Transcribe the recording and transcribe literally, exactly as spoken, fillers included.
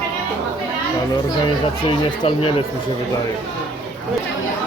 Ale organizacyjnie Stal Mielec mi się wydaje.